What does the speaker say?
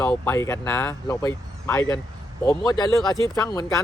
เราไปกันนะ เราไปกัน ผมก็จะเลิกอาชีพช่างเหมือนกัน